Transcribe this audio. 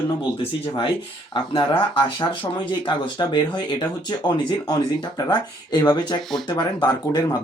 বলতেছি যে ভাই, আপনারা আসার সময় যে কাগজটা বের হয় এটা হচ্ছে অনিজিন। অনিজিনটা আপনারা এইভাবে চেক করতে পারেন বারকোডের মাধ্যমে।